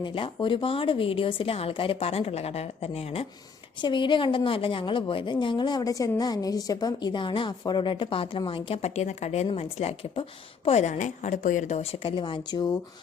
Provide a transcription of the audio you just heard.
ഒരുപാട് വീഡിയോസിൽ ആൾക്കാർ പറഞ്ഞിട്ടുള്ള കട തന്നെയാണ്. പക്ഷേ വീഡിയോ കണ്ടൊന്നുമല്ല ഞങ്ങൾ പോയത്. ഞങ്ങൾ അവിടെ ചെന്ന് അന്വേഷിച്ചപ്പം ഇതാണ് അഫോർഡബിളായിട്ട് പാത്രം വാങ്ങിക്കാൻ പറ്റിയെന്ന കടയെന്ന് മനസ്സിലാക്കിയപ്പോൾ പോയതാണ്. അവിടെ പോയി ഒരു ദോശക്കല്ല് വാങ്ങിച്ചു.